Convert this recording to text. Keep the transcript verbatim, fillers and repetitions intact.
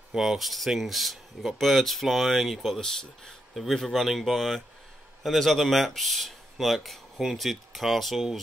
Whilst things, you've got birds flying, you've got this, the river running by, and there's other maps like haunted castles.